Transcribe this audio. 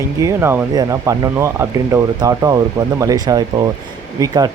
இங்கேயும் நான் வந்து எதனா பண்ணணும் அப்படின்ற ஒரு தாட்டும் அவருக்கு வந்து மலேசியா இப்போது வீக்கா.